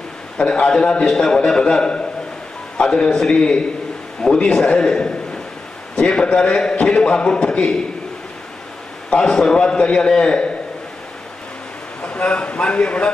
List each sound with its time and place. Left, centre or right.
0.4 s a man's voice: centre
9.1 s a man's voice: centre
12.0 s speech: left